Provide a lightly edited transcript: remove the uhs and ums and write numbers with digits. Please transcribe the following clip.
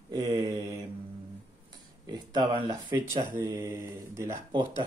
Estaban las fechas de las postas.